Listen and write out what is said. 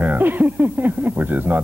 Which is not